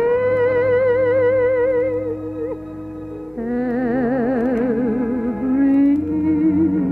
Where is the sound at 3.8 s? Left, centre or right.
Centre.